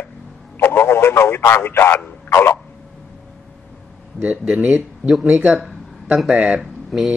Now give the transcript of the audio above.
ผมก็คงไม่มาวิพากษ์วิจารณ์เขาหรอก เดี๋ยวนี้ยุคนี้ก็ตั้งแต่มี